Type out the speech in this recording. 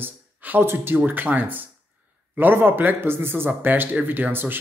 How to deal with clients. A lot of our black businesses are bashed every day on social